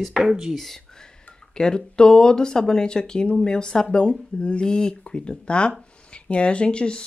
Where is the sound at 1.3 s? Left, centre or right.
Left.